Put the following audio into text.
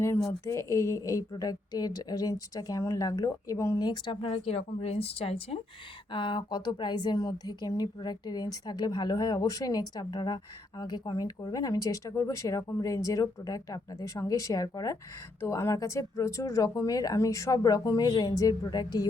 মধ্যে এই এই প্রোডাক্টের রেঞ্জটা কেমন লাগলো এবং নেক্সট আপনারা কীরকম রেঞ্জ চাইছেন, কত প্রাইসের মধ্যে কেমনি প্রোডাক্টের রেঞ্জ থাকলে ভালো হয়, অবশ্যই নেক্সট আপনারা আমাকে কমেন্ট করবেন। আমি চেষ্টা করব সেরকম রেঞ্জেরও প্রোডাক্ট আপনাদের সঙ্গে শেয়ার করার। তো আমার কাছে প্রচুর রকমের, আমি সব রকমের রেঞ্জের প্রোডাক্ট।